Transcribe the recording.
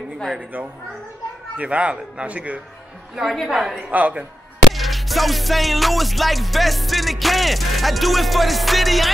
We ready to go home. Get Violet. No, she good. No, get Violet. Oh, okay. So St. Louis like vest in the can. I do it for the city. I